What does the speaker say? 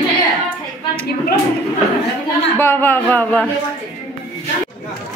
Ba, ba, ba, ba.